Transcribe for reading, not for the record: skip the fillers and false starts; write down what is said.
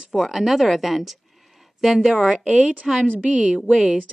For another event, then there are A times B ways to